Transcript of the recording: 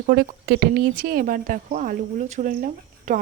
করে কেটে নিয়েছি। এবার দেখো আলুগুলো ছুলে নিলাম। একটু।